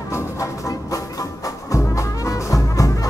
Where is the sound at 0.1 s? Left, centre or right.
Left.